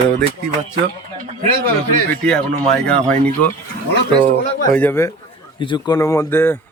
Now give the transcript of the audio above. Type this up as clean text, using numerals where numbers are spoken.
দেখতেই পাচ্ছ নতুন পেটি, এখনো মাইকা হয়নি গো, তো হয়ে যাবে কিছুক্ষণের মধ্যে।